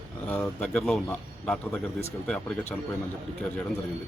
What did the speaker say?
దగ్గరలో ఉన్న డాక్టర్ దగ్గర తీసుకెళ్తే అప్పటికే చనిపోయిందని చెప్పి డిక్లేర్ చేయడం జరిగింది.